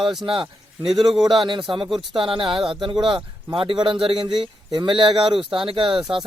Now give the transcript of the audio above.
కావాల్సిన నిధులు కూడా నేను సమకూర్చుతానని అతను కూడా మాట ఇవ్వడం జరిగింది. ఎమ్మెల్యే గారు స్థానిక శాసన